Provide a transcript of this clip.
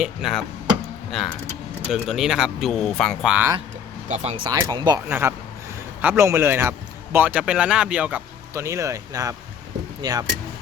นะครับ ดึงตัวนี้นะครับอยู่ฝั่งขวากับฝั่งซ้ายของเบาะนะครับ พับลงไปเลยนะครับ เบาะจะเป็นระนาบเดียวกับตัวนี้เลยนะครับ เนี่ยครับ